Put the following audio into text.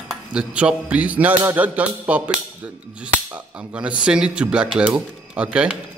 The top, please. No, no, don't pop it. Just, I'm gonna send it to Black Label, okay?